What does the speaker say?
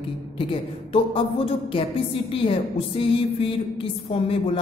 की, ठीक है। तो अब वो जो कैपेसिटी है उसे ही फिर किस फॉर्म में बोला।